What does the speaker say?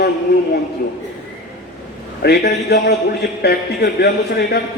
মূল মন্ত্র। আর এটা যদি আমরা বলি যে প্র্যাকটিক্যাল বেদান্ত ছাড়া এটা।